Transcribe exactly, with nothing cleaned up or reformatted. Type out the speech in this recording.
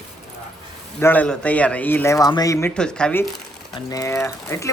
દળેલું તૈયાર એ લેવા. અમે એ મીઠું જ ખાવી અને એટલી.